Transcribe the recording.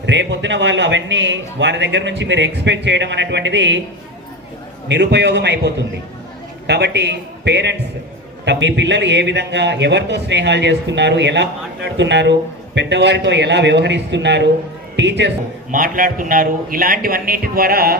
రేపొద్దున వాళ్ళు అవన్నీ వారి దగ్గర నుంచి మీరు ఎక్స్పెక్ట్ చేయడం అనేటువంటిది నిరుపయోగం అయిపోతుంది. కాబట్టి పేరెంట్స్ మీ పిల్లలు ఏ విధంగా ఎవరితో స్నేహాలు చేస్తున్నారు, ఎలా మాట్లాడుతున్నారు, పెద్దవారితో ఎలా వ్యవహరిస్తున్నారు, టీచర్స్ మాట్లాడుతున్నారు, ఇలాంటివన్నిటి ద్వారా.